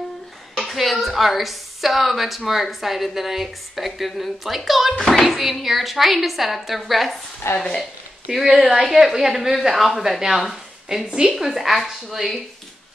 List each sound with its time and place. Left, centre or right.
0.6 s a woman's voice: centre
7.4 s stir: left
8.5 s a woman's voice: centre